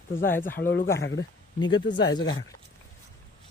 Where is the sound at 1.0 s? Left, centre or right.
Left.